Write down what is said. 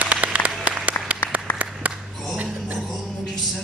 Comu, comu, chissa